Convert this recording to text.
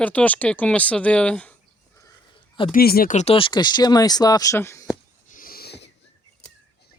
Картошка, яку ми садили. А пізня картошка ще найслабша.